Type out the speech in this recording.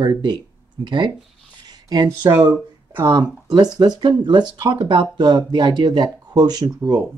Root of b. Okay? And so let's talk about the idea of that quotient rule.